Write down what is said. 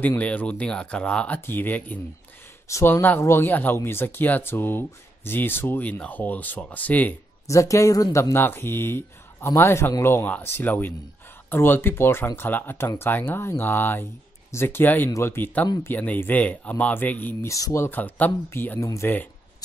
Ding le run dingah ka ra a ti vekin sualnak ruang i a hlomi Zakia cu Jesuh in a hawl suak a si. Zakia i rundamnak hi amai hrang lawngah si loin a rualpi pawl hrang khalah a ṭangkai ngaingai. Zakia in rualpi tampi a nei ve, amah vek i misual khal tampi an um ve.